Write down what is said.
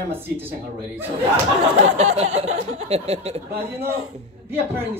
I'm a citizen already. So. But you know, be a parent.